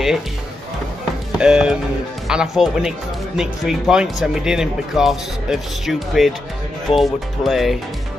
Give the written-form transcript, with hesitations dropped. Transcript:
And I thought we nicked 3 points, and we didn't because of stupid forward play.